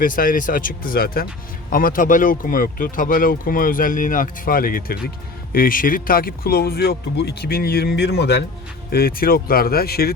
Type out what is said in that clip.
Vesairesi açıktı zaten. Ama tabela okuma yoktu. Tabela okuma özelliğini aktif hale getirdik. Şerit takip kılavuzu yoktu. Bu 2021 model T-Roc'larda şerit